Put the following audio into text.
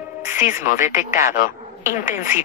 Sismo detectado. Intensidad.